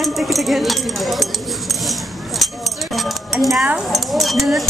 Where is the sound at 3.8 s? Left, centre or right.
Centre.